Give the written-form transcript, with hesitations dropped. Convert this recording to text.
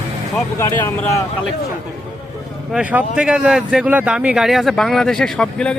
সব গাড়ি আমরা কালেকশন করি। মানে সব থেকে যেগুলো দামি গাড়ি আছে বাংলাদেশে সবগুলো।